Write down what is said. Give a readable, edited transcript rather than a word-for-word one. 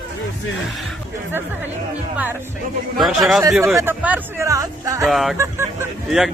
Це взагалі мій перший. Перший раз білий. Це перший раз, так. Так. І як